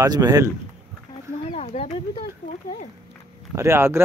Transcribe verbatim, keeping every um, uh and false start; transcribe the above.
ताजमहल। ताजमहल आगरा में भी तो एक फोर्ट है। अरे आगरा।